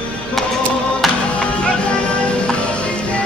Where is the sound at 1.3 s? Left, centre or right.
Left.